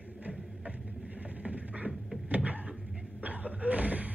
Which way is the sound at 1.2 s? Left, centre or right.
Right.